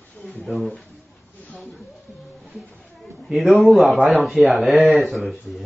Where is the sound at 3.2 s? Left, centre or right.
Centre.